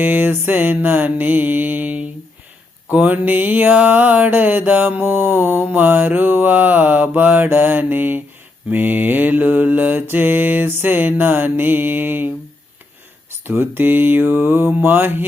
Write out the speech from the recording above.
చేసెనని కొనియాడెదము మరువబడని మేలుల చేసెనని. స్తుతియు.